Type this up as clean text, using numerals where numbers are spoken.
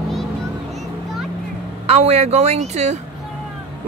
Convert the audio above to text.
And we are going to.